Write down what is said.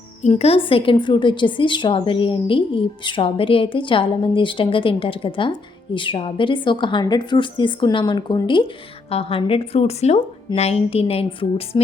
ఇంకా second fruit వచ్చేసి strawberry అండి. ఈ స్ట్రాబెర్రీ అయితే చాలామంది ఇష్టంగా తింటారు కదా. ఈ స్ట్రాబెర్రీస్ ఒక 100 ఫ్రూట్స్ తీసుకున్నాం అనుకోండి, ఆ 100 ఫ్రూట్స్లో 99 ఫ్రూట్స్.